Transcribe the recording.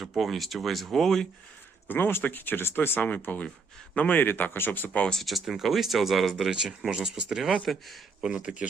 Повністю весь голий. Знову ж таки, через той самий полив. На Мейрі також обсипалася частинка листя. От зараз, до речі, можна спостерігати. Воно таке.